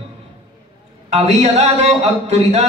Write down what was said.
Había dado autoridad.